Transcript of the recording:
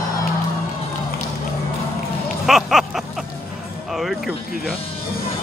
아, 왜 이렇게 웃기냐?